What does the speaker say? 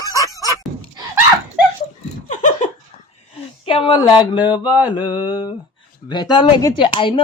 কেমন লাগলো বলো? ব্যথা লেগেছে, I know.